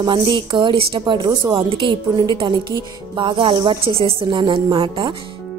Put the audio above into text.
మంది కర్డ్ ఇష్టపడరు, సో అందుకే ఇప్పుడు నుండి తనకి బాగా అలవాటు చేసేస్తున్నాను అనమాట.